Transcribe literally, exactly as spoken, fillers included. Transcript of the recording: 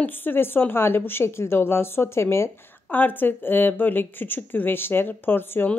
Görüntüsü ve son hali bu şekilde olan sotemin artık böyle küçük güveçler, porsiyonlu.